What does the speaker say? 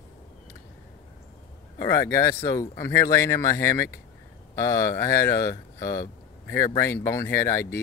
Alright guys, so I'm here laying in my hammock. I had a harebrained bonehead idea.